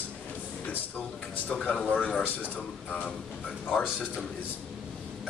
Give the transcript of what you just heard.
It's still kind of learning our system. Our system is